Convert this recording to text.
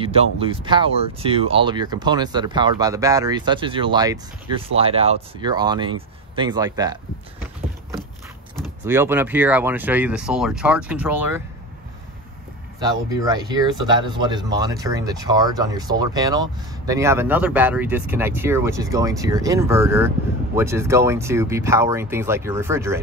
You don't lose power to all of your components that are powered by the battery, such as your lights, your slide outs, your awnings, things like that. So we open up here, I want to show you the solar charge controller. That will be right here. So that is what is monitoring the charge on your solar panel. Then you have another battery disconnect here, which is going to your inverter, which is going to be powering things like your refrigerator.